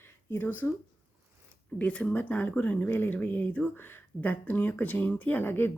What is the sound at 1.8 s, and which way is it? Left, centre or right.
Speech, left.